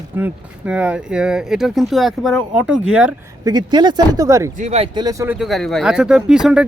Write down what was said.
এটার কিন্তু একেবারে অটো গিয়ার। দেখি তেলে চালিত গাড়ি? জি ভাই, তেলে চালিত গাড়ি ভাই। আচ্ছা, তো পিছনটা।